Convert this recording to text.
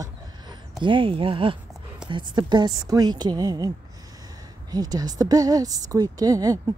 Yeah, that's the best squeaking. He does the best squeaking.